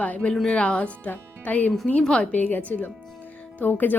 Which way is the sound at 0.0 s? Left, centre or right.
Left.